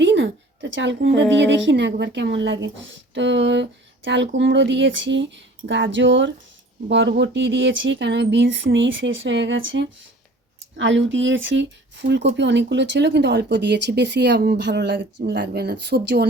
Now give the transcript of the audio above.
দিই না, তো চাল কুমড়ো দিয়ে দেখি না একবার কেমন লাগে। তো চাল কুমড়ো দিয়েছি, গাজর, বরবটি দিয়েছি, কেন বিনস নেই, শেষ হয়ে গেছে। আলু দিয়েছি, ফুলকপি অনেকগুলো ছিল কিন্তু অল্প দিয়েছি, বেশি ভালো লাগবে না সবজি অনেক।